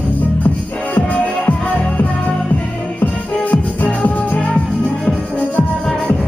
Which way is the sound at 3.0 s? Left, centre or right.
Left.